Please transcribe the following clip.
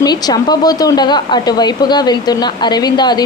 చంపబోతూ ఉండగా అటువైపుగా వెళ్తున్న అరవింద అది.